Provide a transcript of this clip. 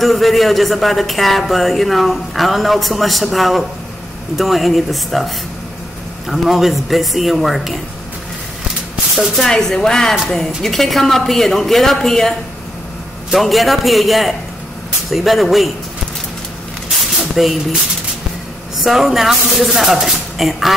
Do a video just about the cat, but you know, I don't know too much about doing any of the stuff. I'm always busy and working. So Tyson, what happened? You can't come up here. Don't get up here. Don't get up here yet. So you better wait, my baby. So now I'm put this in the oven, and I